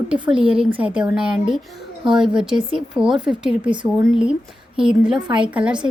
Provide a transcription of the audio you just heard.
Beautiful ear rings అయితే ఉన్నాయండి. ఇవి వచ్చేసి 450 రూపీస్ ఓన్లీ. ఇందులో 5 కలర్స్.